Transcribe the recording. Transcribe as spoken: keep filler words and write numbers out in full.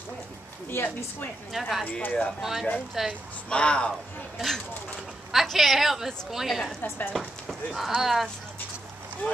Yep, you squinting. Okay. Yeah. One, two. Smile. I can't help but squint. Okay, that's better. Uh,